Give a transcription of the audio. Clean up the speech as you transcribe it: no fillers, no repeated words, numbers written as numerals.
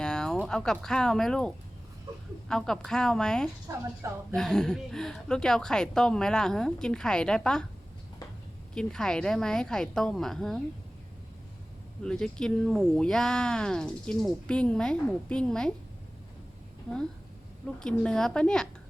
ยวเอากับข้าวไหมลูก เอากับข้าวไหม ถ้ามันตอบได้วิ่ง ลูกจะเอาไข่ต้มไหมล่ะฮะกินไข่ได้ปะกินไข่ได้ไหมไข่ต้มอ่ะฮะหรือจะกินหมูย่าง กินหมูปิ้งไหมหมูปิ้งไหมฮะลูกกินเนื้อปะเนี่ย